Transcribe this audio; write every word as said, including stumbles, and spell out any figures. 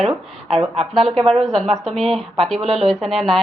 আৰু আৰু আপোনালোকে বাৰু জন্মাষ্টমী পাতিবলৈ লৈছেনে নাই?